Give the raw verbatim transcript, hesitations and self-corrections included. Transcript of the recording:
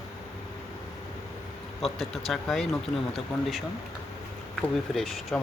প্রত্যেকটা চাকাই নতুনের মতো কন্ডিশন, খুবই ফ্রেশ।